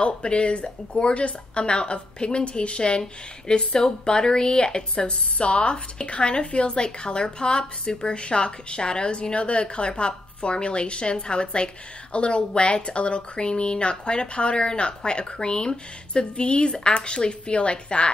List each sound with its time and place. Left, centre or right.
0.0 s speech: left